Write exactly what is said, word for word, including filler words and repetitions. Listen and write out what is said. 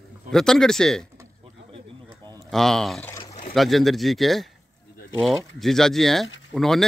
रतनगढ़ से। हाँ, राजेंद्र जी के वो जीजा जी हैं, उन्होंने।